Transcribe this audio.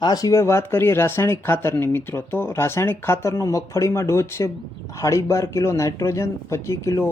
આ સિવાય વાત કરીએ રાસાયણિક ખાતરની મિત્રો, તો રાસાયણિક ખાતરનો મગફળીમાં ડોઝ છે 12.5 kilo nitrogen, 25 kilo.